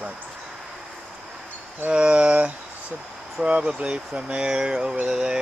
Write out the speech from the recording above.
So probably from there over there.